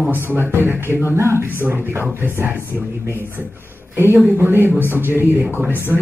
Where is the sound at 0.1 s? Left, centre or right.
Right.